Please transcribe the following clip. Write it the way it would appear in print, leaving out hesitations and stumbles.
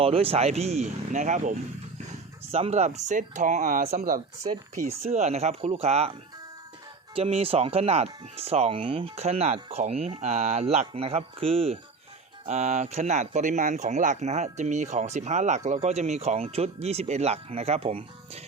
ต่อด้วยสาย PE นะครับผม สำหรับเซตทองสำหรับเซตผีเสื้อนะครับคุณลูกค้า จะมี 2 ขนาด 2 ขนาดของ หลักนะครับคือ ขนาดปริมาณของหลักนะฮะจะมีของ 15 หลัก แล้วก็จะมีของชุด 21 หลักนะครับผม